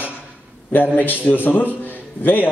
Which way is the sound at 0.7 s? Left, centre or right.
Left.